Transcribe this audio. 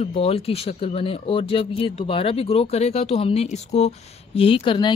Ball की शक्ल बने। और जब ये दोबारा भी ग्रो करेगा तो हमने इसको यही करना है।